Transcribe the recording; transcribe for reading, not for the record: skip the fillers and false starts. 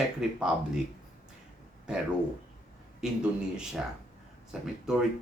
Czech Republic, Peru, Indonesia, sa may Turkey.